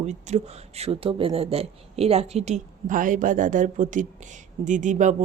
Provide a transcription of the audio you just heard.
পবিত্র সুতো বেঁধে দেয়। এই রাখিটি ভাই বা দাদার প্রতি দিদি বা।